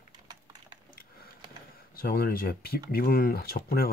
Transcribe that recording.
자, 오늘 이제 미분 적분해.